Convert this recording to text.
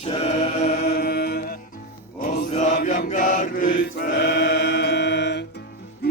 Pozdrawiam garby Twe.